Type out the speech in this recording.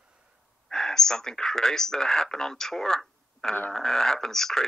Something crazy that happened on tour. It happens crazy.